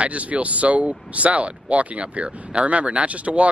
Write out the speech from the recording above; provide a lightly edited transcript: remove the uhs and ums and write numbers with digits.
I just feel so solid walking up here. Now remember, not just to walk